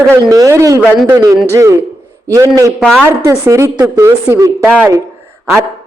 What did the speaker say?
நேரில் வந்து நின்று என்னை பார்த்து சிரித்து பேசிவிட்டால்.